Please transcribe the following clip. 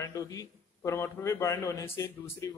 होगी। प्रमोटर पे बाइंड होने से दूसरी।